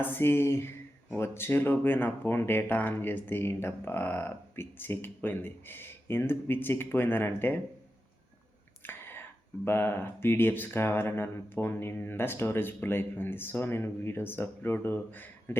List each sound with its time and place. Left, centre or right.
0.0 s speech: left
8.8 s whispering: left
9.6 s speech: left